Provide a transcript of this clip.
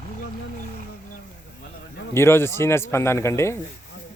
ఈరోజు సీనియర్స్ పందానికండి.